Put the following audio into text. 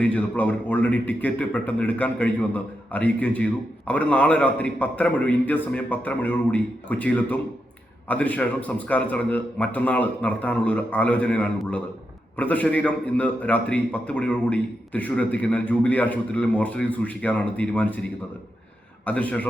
ചെയ്തപ്പോൾ അവർ already ticket പെട്ടെന്ന് എടുക്കാൻ കഴിഞ്ഞുവെന്ന് അറിയിക്കുകയും ചെയ്തു. അവർ നാളെ രാത്രി 10:30 മണി, ഇന്ത്യൻ സമയം 10:30 മണിയോടുകൂടി കൊച്ചിയിലെത്തും. അതിനുശേഷം സംസ്കാര ചടങ്ങ് മറ്റന്നാൾ നടത്താനുള്ളൊരു ആലോചനയിലാണ് ഉള്ളത്. മൃതശരീരം ഇന്ന് രാത്രി 10 മണിയോടുകൂടി തൃശ്ശൂർ എത്തിക്കുന്ന ജൂബിലി ആശുപത്രിയിലെ മോർച്ചറിയിൽ സൂക്ഷിക്കാനാണ് തീരുമാനിച്ചിരിക്കുന്നത്. അതിനുശേഷം.